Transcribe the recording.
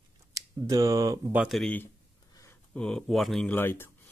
the battery warning light.